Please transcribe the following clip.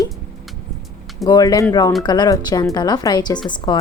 Golden brown colour వచ్చేంతలా fry చేసేసుకోవాలి.